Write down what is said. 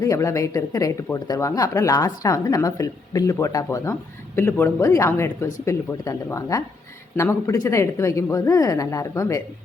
எவ்வளோ வெயிட் இருக்குது ரேட்டு போட்டு தருவாங்க. அப்புறம் லாஸ்ட்டாக வந்து நம்ம பில்லு போட்டால் போதும். பில்லு போடும்போது அவங்க எடுத்து வச்சு பில்லு போட்டு தந்துடுவாங்க. நமக்கு பிடிச்சதை எடுத்து வைக்கும்போது நல்லாயிருக்கும்.